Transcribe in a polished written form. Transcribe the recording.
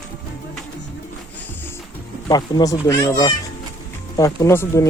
Bak bu nasıl dönüyor bak. Bak bu nasıl dönüyor.